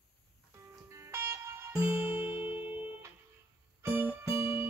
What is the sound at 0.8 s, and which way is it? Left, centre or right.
Music, right.